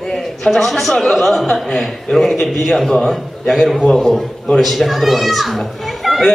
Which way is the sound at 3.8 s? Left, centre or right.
Left.